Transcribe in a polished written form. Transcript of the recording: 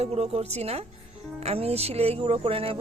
গুঁড়ো করছি না, আমি শিলেই গুঁড়ো করে নেব।